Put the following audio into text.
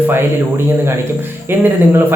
File loading എന്ന് കാണിക്കും. എന്നിട്ട് നിങ്ങൾ